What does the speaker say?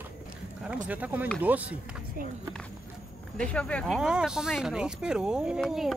Caramba, você já tá comendo doce? Sim. Deixa eu ver o que você tá comendo. Nem esperou.